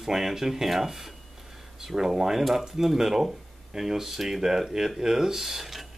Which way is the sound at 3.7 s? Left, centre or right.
Centre.